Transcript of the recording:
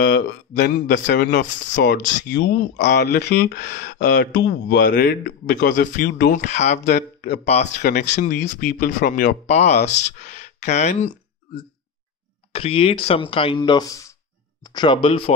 Then the Seven of Swords, you are a little too worried, because if you don't have that past connection, these people from your past can create some kind of trouble for